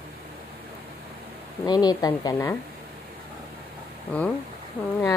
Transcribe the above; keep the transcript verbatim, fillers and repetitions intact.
Nainitan ka na? Hmm?